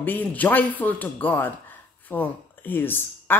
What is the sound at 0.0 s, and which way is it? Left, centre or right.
Speech, left.